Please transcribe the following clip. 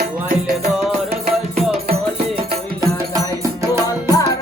আইলে দরগয় সকলে ভুইলা যায়। ও আল্লাহ।